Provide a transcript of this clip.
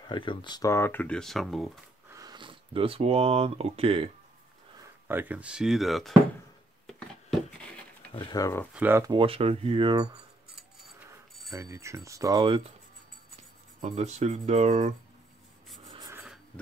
I can start to disassemble this one. Okay, I can see that I have a flat washer here. I need to install it on the cylinder.